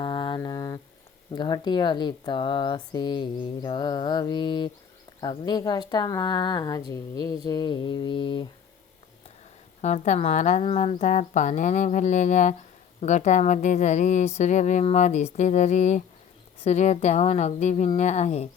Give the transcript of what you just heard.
घटी अलिप्त असे रवी, अग्निकाष्ठा माझी जेवी. अर्थ, महाराज म्हणतात, पाण्याने भरलेल्या घटामध्ये जरी सूर्यबिंब दिसले तरी सूर्य त्याहून अगदी भिन्न आहे.